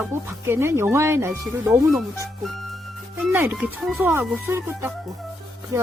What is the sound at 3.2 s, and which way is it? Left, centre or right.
Speech, centre.